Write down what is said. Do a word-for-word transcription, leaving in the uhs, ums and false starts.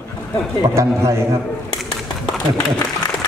ประกันภัยครับ